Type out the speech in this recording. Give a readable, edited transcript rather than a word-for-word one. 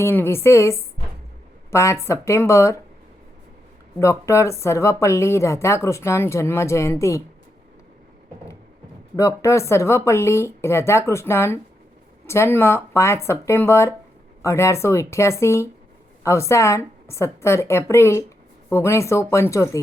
દિન વિશેષ 5 September, doctor Sarvepalli Radhakrishnan જન્મજયંતિ. ડૉક્ટર સર્વપલ્લી રાધાકૃષ્ણન, જન્મ 5 સપ્ટેમ્બર 1888, અવસાન 17 એપ્રિલ 1975.